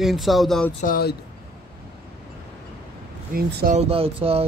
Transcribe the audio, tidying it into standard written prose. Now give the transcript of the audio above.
Inside, outside. Inside, outside.